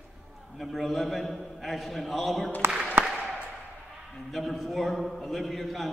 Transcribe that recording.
Number 11, Ashlyn Oliver. And number 4, Olivia.